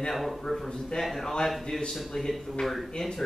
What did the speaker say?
And that will represent that, and all I have to do is simply hit the word enter.